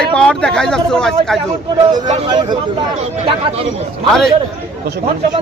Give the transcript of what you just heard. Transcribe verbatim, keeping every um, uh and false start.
পাওয়ার দেখাই যাচ্ছে আজ। আরে।